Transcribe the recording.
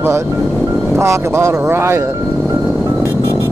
But talk about a riot.